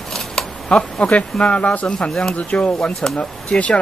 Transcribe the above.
好，OK，那拉绳盘这样子就完成了。接下来。